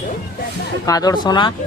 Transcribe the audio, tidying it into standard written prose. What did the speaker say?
কাঁদর সোনা।